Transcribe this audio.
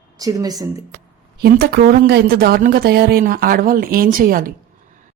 చిదిమేసింది. ఇంత క్రూరంగా, ఇంత దారుణంగా తయారైన ఆడవాళ్ళని ఏం చేయాలి?